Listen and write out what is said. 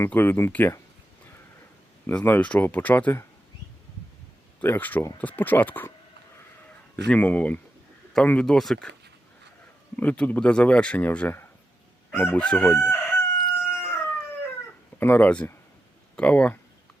Ранкові думки. Не знаю, з чого почати. Та як з чого? Та спочатку. Знімемо вам. Там відосик. Ну і тут буде завершення вже, мабуть, сьогодні. А наразі кава.